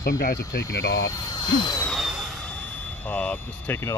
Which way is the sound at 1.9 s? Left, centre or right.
Centre.